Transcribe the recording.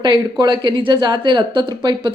ಹಿಡ್ಕೊಳ್ಳೋಕ್ಕೆ. ನಿಜ ಜಾತ್ರೆಯಲ್ಲಿ 10-10 ರೂಪಾಯಿ 20.